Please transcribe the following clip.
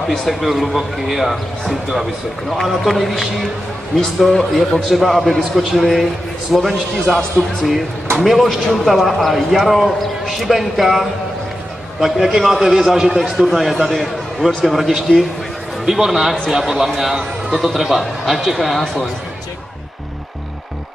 Písek byl hluboký a síť byla vysoká. No a na to nejvyšší místo je potřeba, aby vyskočili slovenští zástupci Miloš Čuntala a Jaro Šibenka. Tak jaký máte vy zážitek z turnaje tady v Uherském Hradišti? Výborná akcia, podľa mňa, toto treba aj v Čechách, aj na Slovensku.